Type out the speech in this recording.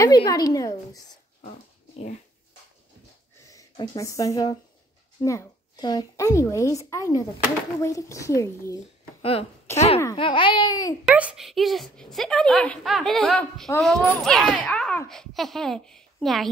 Everybody knows. Oh, yeah. Like my SpongeBob? No. Sorry. Anyways, I know the perfect way to cure you. Oh. Come on. First, you just sit on here. And then, yeah. Now.